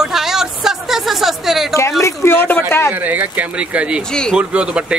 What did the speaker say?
उठाएं और सस्ते से सस्ते रेटों में कैमरिक प्योर दुपट्टा रहेगा, कैमरिक का जी, फुल प्योर दुपट्टे।